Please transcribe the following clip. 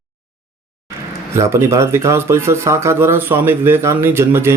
રાપરની ભારત વિકાસ પરિષદ શાખા દ્વારા સ્વામી વિવેકાનંદની જન્મજયંતિ.